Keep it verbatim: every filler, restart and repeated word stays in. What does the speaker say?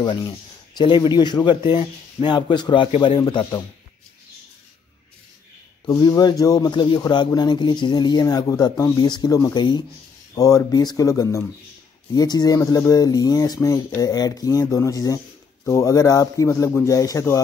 करवानी है। चलिए वीडियो शुरू करते हैं, मैं आपको इस खुराक के बारे में बताता हूँ। तो व्यूअर, जो मतलब ये खुराक बनाने के लिए चीज़ें ली है मैं आपको बताता हूँ। बीस किलो मकई और बीस किलो गंदम, ये चीज़ें मतलब लिए हैं, इसमें ऐड की हैं दोनों चीज़ें। तो अगर आपकी मतलब गुंजाइश है तो।